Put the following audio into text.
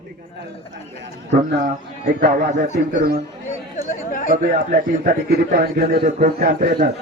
पुन्हा एकदा वाजवा टीम कडून. बघूया आपल्या टीम साठी किती पॉईंट घेऊन येते. खूप छान प्रयत्न.